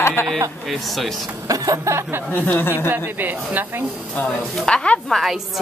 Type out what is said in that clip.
É só isso. E para beber? Nothing? I have my iced.